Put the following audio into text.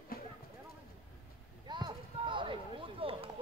Ja, gut so.